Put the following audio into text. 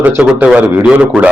రెచ్చగొట్టే వారి వీడియోలు కూడా.